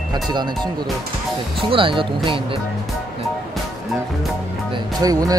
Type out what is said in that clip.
같이 가는 친구도, 네, 친구는 아니죠, 동생인데. 네. 안녕하세요. 네, 저희 오늘.